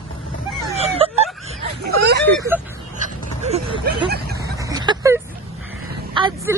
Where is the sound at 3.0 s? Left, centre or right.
Centre.